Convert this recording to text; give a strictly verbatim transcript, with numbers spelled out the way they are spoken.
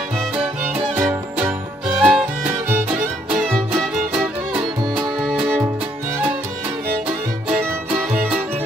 (no speech)